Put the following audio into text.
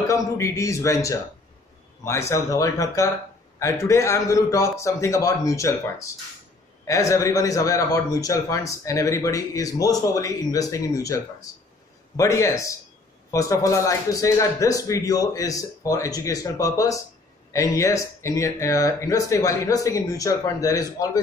Welcome to DD's Venture. Myself Dhaval Thakkar, and today I am going to talk something about mutual funds. As everyone is aware about mutual funds and everybody is most probably investing in mutual funds. But yes, first of all, I like to say that this video is for educational purpose. And yes, while investing in mutual fund, there is always